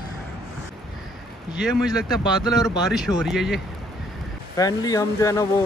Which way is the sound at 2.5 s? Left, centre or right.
Centre.